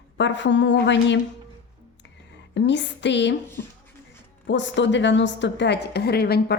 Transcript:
Парфумовані місти по 195 гривень.